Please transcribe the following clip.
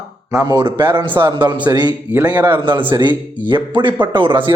நாம் ஒரு பேரண்ட்ஸாக இருந்தாலும் சரி, இளைஞராக இருந்தாலும் சரி, எப்படிப்பட்ட ஒரு ரசிகர்.